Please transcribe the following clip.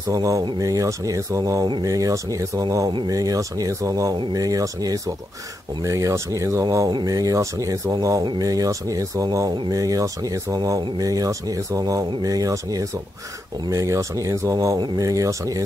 ソガオンメギアシャニソガオンメギアシャニソガオンメギアシャニソガオンメギアシャニソガオンメギアシャニソガオンメギアシャニソガオンメギアシャニソガオンメギアシャニソガオンメギアシャニソガオンメギアシャニソガオンメギアシャニソガオンメギアシャニ。